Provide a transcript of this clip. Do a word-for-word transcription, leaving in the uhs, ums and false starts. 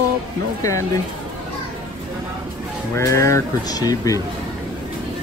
No candy. Where could she be?